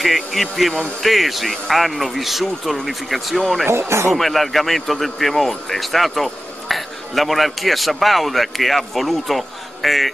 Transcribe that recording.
I piemontesi hanno vissuto l'unificazione come allargamento del Piemonte. È stata la monarchia sabauda che ha voluto